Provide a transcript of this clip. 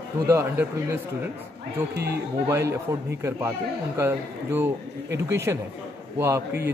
To the underprivileged students जो कि mobile afford नहीं कर पाते, उनका जो एजुकेशन है वो आपकी ये।